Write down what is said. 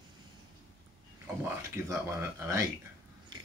I might have to give that one an 8.